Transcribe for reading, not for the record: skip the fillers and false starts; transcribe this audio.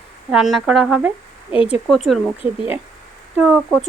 রান্না করা হবে এই যে কচুর মুখে দিয়ে। তো কচু।